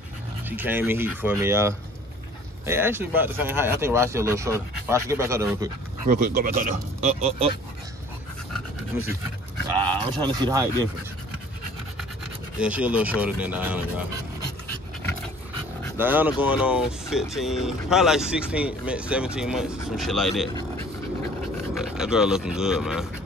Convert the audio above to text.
She came in heat for me, y'all. They actually about the same height. I think Roxy a little shorter. Roxy, get back up there real quick. Real quick, go back up there. Up, up, up. Let me see. I'm trying to see the height difference. Yeah, she a little shorter than Diana, y'all. Diana going on 15, probably like 16, 17 months, some shit like that. But that girl looking good, man.